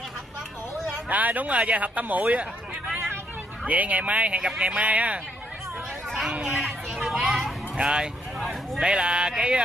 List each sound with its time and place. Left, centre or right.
1.0 s speech: right
6.3 s speech: right
7.0 s children playing: centre
7.7 s speech: centre